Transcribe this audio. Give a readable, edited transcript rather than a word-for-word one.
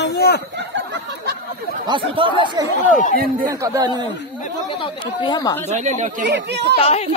Ipi ham a?